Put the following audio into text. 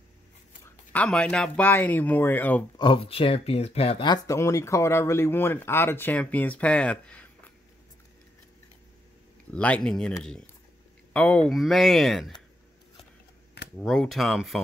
I might not buy any more of Champion's Path. That's the only card I really wanted out of Champion's Path. Lightning Energy. Oh, man. Rotom Phone.